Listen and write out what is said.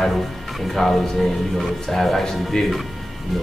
In college, and you know, to have actually did it, you know.